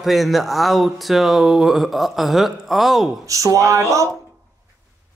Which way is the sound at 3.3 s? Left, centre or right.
Right.